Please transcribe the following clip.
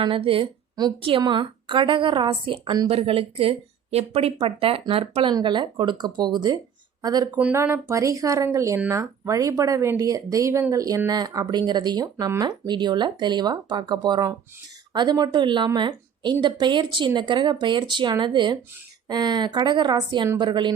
ஆனது முக்கியமாக கடக ராசி அன்பர்களுக்கு எப்படிப்பட்ட நற்பலன்களை கொடுக்க போகுது, அதற்குண்டான பரிகாரங்கள் என்ன, வழிபட வேண்டிய தெய்வங்கள் என்ன அப்படிங்கிறதையும் நம்ம வீடியோவில் தெளிவாக பார்க்க போகிறோம். அது மட்டும் இல்லாமல் இந்த பெயர்ச்சி, இந்த கிரக பெயர்ச்சியானது கடக ராசி அன்பர்களின்